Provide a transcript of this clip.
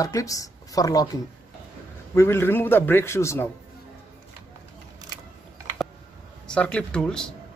Circlips for locking. We will remove the brake shoes now. Circlip tools.